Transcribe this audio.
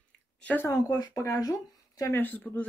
Сейчас я вам кое-что покажу, чем я сейчас буду.